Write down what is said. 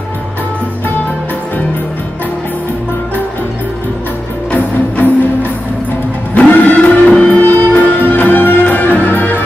(no speech)